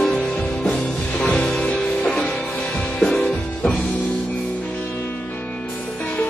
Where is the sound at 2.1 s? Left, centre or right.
Centre.